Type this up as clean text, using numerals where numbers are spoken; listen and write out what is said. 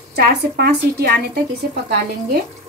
4 से 5 सीटी आने तक इसे पका लेंगे।